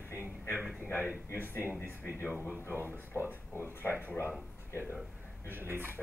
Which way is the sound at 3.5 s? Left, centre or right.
Left.